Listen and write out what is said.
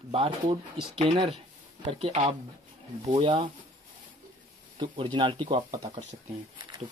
Bar code scanner करके आप बोया की ओरिजिनलिटी को आप पता कर सकते हैं। तो।